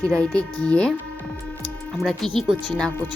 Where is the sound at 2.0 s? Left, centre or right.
Centre.